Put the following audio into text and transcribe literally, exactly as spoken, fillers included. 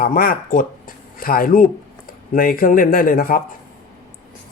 ามารถกดถ่ายรูปในเครื่องเล่นได้เลยนะครับ